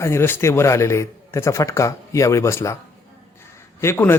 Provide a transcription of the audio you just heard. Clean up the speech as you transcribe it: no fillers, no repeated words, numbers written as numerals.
आणि रस्ते वर आलेले आहेत, त्याचा फटका यावेळी बसला. एकूणच.